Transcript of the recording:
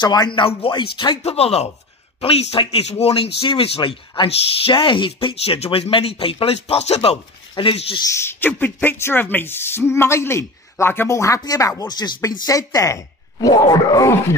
So I know what he's capable of. Please take this warning seriously and share his picture to as many people as possible. And there's just stupid picture of me smiling like I'm all happy about what's just been said there. What on earth, you